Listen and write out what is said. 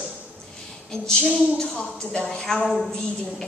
And Jane talked about how reading